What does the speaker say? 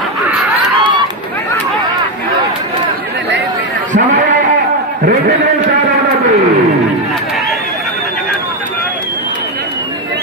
సమయం 2 నిమిషాలు.